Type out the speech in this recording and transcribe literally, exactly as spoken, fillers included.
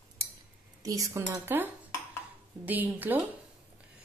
తీసుకున్నాక దీంట్లో.